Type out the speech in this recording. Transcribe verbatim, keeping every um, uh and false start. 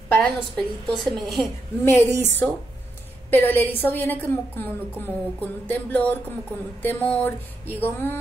Paran los pelitos, se me, me erizo, pero el erizo viene como, como, como con un temblor, como con un temor, y digo,